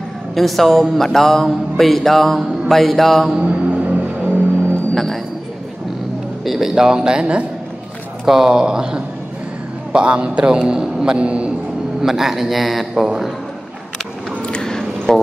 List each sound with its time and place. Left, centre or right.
0.3 s speech: centre
3.3 s music: right
4.9 s music: centre
6.4 s a man's voice: centre; by 11.5 s right
12.0 s speech: centre
14.4 s squish: centre